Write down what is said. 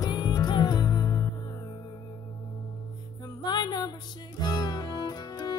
Return from my number 6.